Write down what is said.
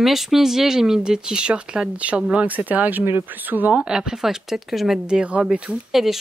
Mes chemisiers, j'ai mis des t-shirts là, des t-shirts blancs, etc. que je mets le plus souvent. Et après, il faudrait peut-être que je mette des robes et tout. Il y a des